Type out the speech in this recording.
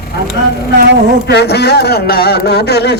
అన్నన్నావు కేసీఆర్ అన్నా నువ్వు.